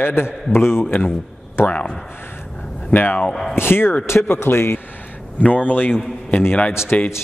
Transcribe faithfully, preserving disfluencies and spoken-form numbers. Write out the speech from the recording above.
Red, blue, and brown. Now here, typically, normally in the United States,